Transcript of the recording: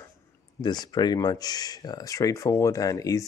This is pretty much straightforward and easy.